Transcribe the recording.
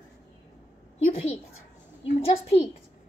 You peeked. You just peeked.